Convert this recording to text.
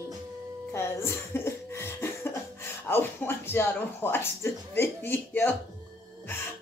Because I want y'all to watch the video.